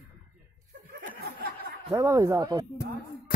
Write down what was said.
Zajímavý zápas.